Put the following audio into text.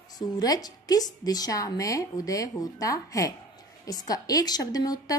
सूरज किस दिशा में उदय होता है? इसका एक शब्द में उत्तर।